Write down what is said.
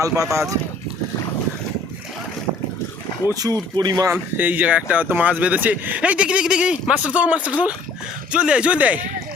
পাতা আছে প্রচুর পরিমাণ। এই জায়গায় একটা হয়তো মাছ বেঁধেছে। এই দেখি দেখি দেখি, মাছটা তোল, মাছটা তোল, চলে আয়, চলে আয়।